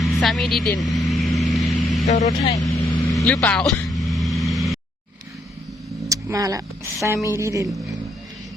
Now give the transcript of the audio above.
สามีดีเด่น ตัวรถให้ หรือเปล่า มาแล้วสามีดีเด่น